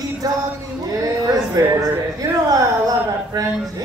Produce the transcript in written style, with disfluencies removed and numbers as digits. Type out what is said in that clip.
Dog. I mean, what great friends they were. Yes. You know a lot about friends.